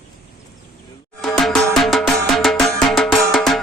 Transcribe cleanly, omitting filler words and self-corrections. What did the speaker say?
(no speech)